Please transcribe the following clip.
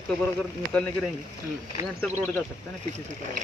Cover अगर निकालने की रहेंगी, यहाँ तक रोड जा सकता है ना पीछे से।